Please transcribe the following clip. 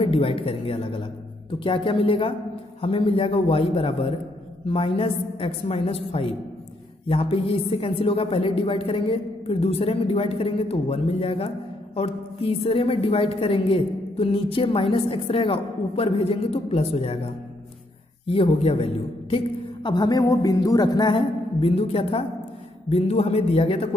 Divide करेंगे अलग अलग, तो क्या क्या मिलेगा हमें, मिल जाएगा y बराबर -x - 5। यहाँ पे ये इससे कैंसिल होगा, पहले डिवाइड करेंगे फिर दूसरे में डिवाइड करेंगे तो 1 मिल जाएगा, और तीसरे में डिवाइड करेंगे तो नीचे माइनस एक्स रहेगा, ऊपर भेजेंगे तो प्लस हो जाएगा। ये हो गया वैल्यू। ठीक, अब हमें वो बिंदु रखना है। बिंदु क्या था, बिंदु हमें दिया गया था।